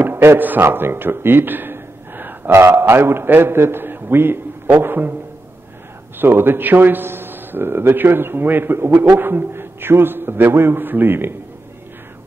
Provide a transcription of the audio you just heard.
Add something to it. I would add that we often, so the choices we made, we often choose the way of living.